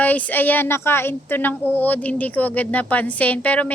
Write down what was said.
Guys, ayan, nakain to ng uod, hindi ko agad napansin. Pero may